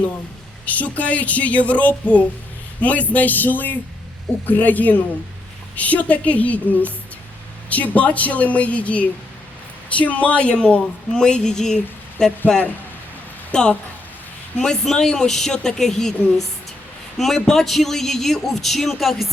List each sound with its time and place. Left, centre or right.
0.6 s a woman's voice: left
13.5 s a woman's voice: centre
17.2 s a man's voice: centre